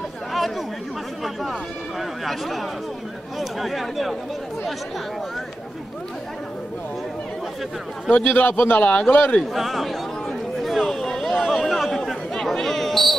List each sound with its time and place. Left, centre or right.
2.0 s a sound: centre
3.3 s speech: centre
8.1 s a man's voice: left
9.4 s speech: centre
10.6 s a sound: centre
12.1 s chatter: centre